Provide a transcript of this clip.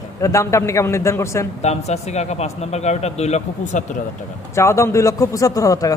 এটার দামটা আপনি কেমন নির্ধারণ করছেন? দাম চাচ্ছি কাকা 5 নাম্বার গাড়িটা 2,75,000 টাকা। চাওয়া দাম 2,75,000 টাকা।